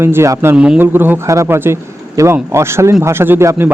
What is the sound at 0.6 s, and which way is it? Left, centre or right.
Speech, centre.